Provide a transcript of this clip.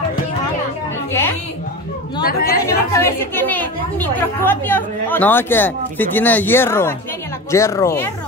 ¿Qué? No, porque tenemos que ver si tiene microscopios o No, es que si tiene hierro. Hierro.